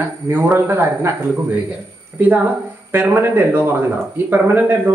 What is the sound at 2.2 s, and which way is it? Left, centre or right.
Speech, right.